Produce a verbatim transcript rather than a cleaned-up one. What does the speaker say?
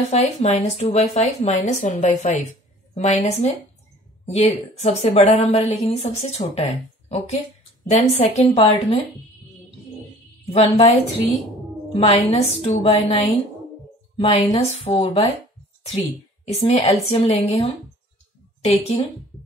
Five minus two by five minus one by five. Minus में ये सबसे बड़ा नंबर है लेकिन ये सबसे छोटा है। Okay, then second part में one by three minus two by nine minus four by three, इसमें L C M लेंगे हम, टेकिंग।